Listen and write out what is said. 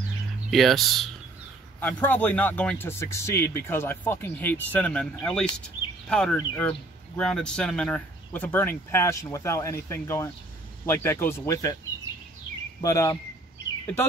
Yes. I'm probably not going to succeed because I fucking hate cinnamon, at least powdered or grounded cinnamon, or with a burning passion without anything going like that goes with it. But it does.